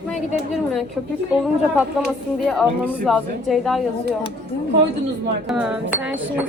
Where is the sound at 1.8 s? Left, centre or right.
Centre.